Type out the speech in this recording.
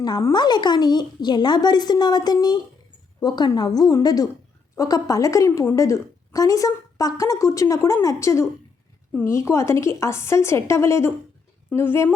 నమ్మాలే కానీ ఎలా భరిస్తున్నావు అతన్ని? ఒక నవ్వు ఉండదు, ఒక పలకరింపు ఉండదు, కనీసం పక్కన కూర్చున్నా కూడా నచ్చదు. నీకు అతనికి అస్సలు సెట్ అవ్వలేదు. నువ్వేమో.